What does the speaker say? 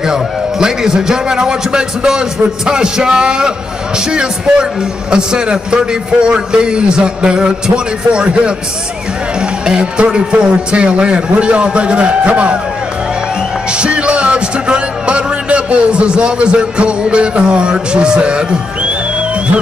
Go. Ladies and gentlemen, I want you to make some noise for Tasha. She is sporting a set of 34 D's up there, 24 hips, and 34 tail end. What do y'all think of that? Come on. She loves to drink buttery nipples as long as they're cold and hard, she said. Her